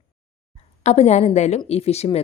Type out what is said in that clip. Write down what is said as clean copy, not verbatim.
അപ്പോൾ ഞാൻ എന്തായാലും ഈ ഫിഷ്.